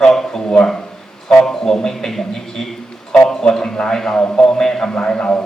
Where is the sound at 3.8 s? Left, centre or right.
Centre.